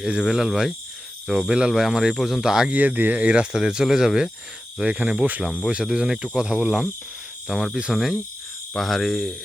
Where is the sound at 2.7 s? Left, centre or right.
Right.